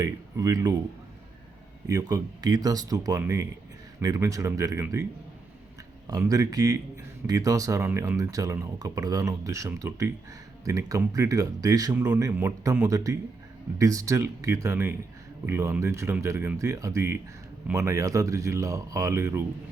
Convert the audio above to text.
వీళ్ళు ఈ యొక్క గీతా స్తూపాన్ని నిర్మించడం జరిగింది. అందరికీ గీతాసారాన్ని అందించాలన్న ఒక ప్రధాన ఉద్దేశంతో దీన్ని కంప్లీట్గా దేశంలోనే మొట్టమొదటి డిజిటల్ గీతాని వీళ్ళు అందించడం జరిగింది. అది మన యాదాద్రి జిల్లా ఆలేరు.